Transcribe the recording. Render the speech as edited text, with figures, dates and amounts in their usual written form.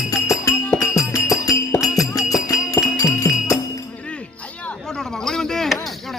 ஓடி வந்து.